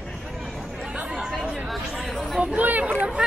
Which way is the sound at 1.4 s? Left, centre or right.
Centre.